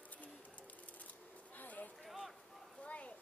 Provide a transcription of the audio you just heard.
Ay, esto. What?